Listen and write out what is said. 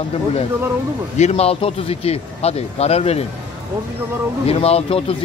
10 bin dolar oldu mu? 26-32. Hadi karar verin. 10 bin dolar oldu mu? 26-32.